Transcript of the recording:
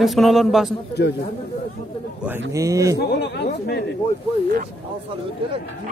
Мыналардын баасын? Жок. Вай.